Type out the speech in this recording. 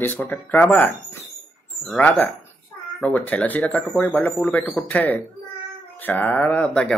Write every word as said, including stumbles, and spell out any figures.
తీసుకుంటే, రామా రాధా, నువ్వు తెల్ల చీర కట్టుకొని మల్లెపూలు పెట్టుకుంటే చాలా అందంగా.